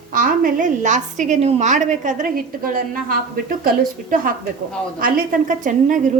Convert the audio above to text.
ಆಮೇಲೆ ಲಾಸ್ಟಿಗೆ ನೀವು ಮಾಡಬೇಕಾದ್ರೆ ಹಿಟ್ಟುಗಳನ್ನ ಹಾಕ್ಬಿಟ್ಟು ಕಲಿಸ್ಬಿಟ್ಟು ಹಾಕಬೇಕು. ಅಲ್ಲಿ ತನಕ ಚೆನ್ನಾಗಿ.